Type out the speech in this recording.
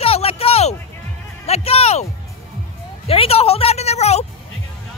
Go, let go. Let go. There you go. Hold on to the rope.